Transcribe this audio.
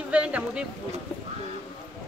Vendor mu bivvulu.